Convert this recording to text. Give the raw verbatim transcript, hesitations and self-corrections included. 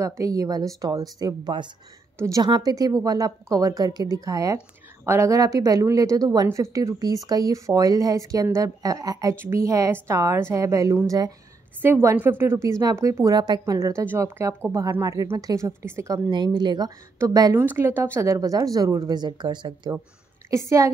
पे ये वाले स्टॉल्स थे बस, तो जहाँ पे थे वो वाला आपको कवर करके दिखाया है। और अगर आप ये बैलून लेते हो तो one fifty rupees का ये फॉइल है, इसके अंदर एच बी है, स्टार्स है, बैलून्स है। सिर्फ one fifty rupees में आपको ये पूरा पैक मिल रहा था, जो आपके आपको बाहर मार्केट में थ्री फिफ्टी से कम नहीं मिलेगा। तो बैलून्स के लिए तो आप सदर बाज़ार ज़रूर विज़िट कर सकते हो। इससे आगे।